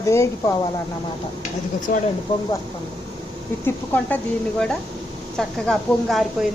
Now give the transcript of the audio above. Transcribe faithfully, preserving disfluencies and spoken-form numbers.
వేగిపోవాలన్నమాట. అదిగో చూడండి, పొంగు వస్తుంది. ఇది తిప్పుకుంటా దీన్ని కూడా చక్కగా పొంగు ఆరిపోయింది.